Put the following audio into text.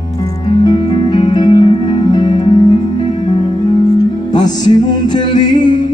Passi non te li.